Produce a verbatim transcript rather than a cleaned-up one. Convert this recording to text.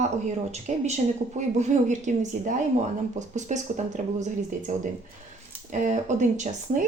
Огірочки. Більше не купую, бо ми огірків не з'їдаємо, а нам по, по списку там треба було взагалі, здається, один. Е, Один часник.